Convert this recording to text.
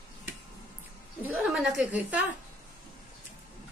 Hindi ko naman nakikita.